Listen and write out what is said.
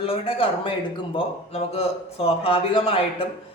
കർമ്മം എടുക്കുമ്പോൾ നമുക്ക് സ്വാഭാവികമായിട്ടും